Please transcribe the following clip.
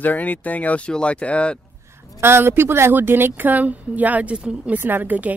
Is there anything else you would like to add? The people that who didn't come, y'all just missing out a good game.